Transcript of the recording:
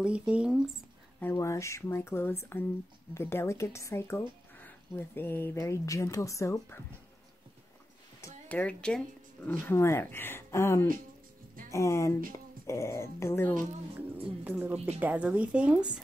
Things. I wash my clothes on the delicate cycle with a very gentle soap, detergent, whatever. And the little bedazzly things.